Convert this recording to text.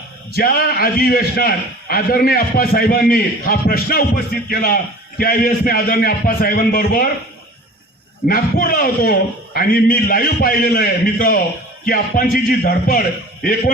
ज्या अधिवेशनात आदरणीय आप्पासाहेबांनी हा प्रश्न उपस्थित केला, त्यावेळेस मी आदरणीय आप्पासाहेबांबरोबर नागपूरला होतो आणि मी लाईव्ह पाहिलेलं आहे मित्र, की आप्पांची जी धडपड.